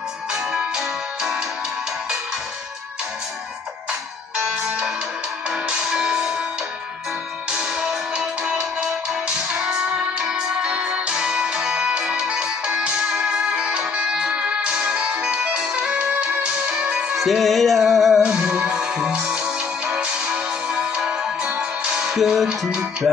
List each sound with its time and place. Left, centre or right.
0.3 s music: centre
4.6 s music: centre
7.5 s music: centre
17.1 s music: centre
18.2 s music: centre